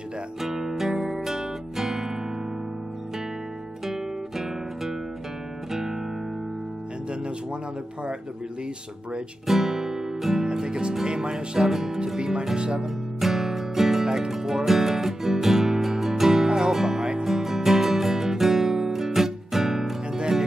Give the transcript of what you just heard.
Of that. And then there's one other part, the release or bridge. I think it's A minor 7 to B minor 7, back and forth. I hope I'm right. And then